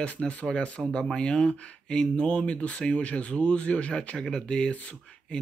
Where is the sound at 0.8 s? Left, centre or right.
Centre.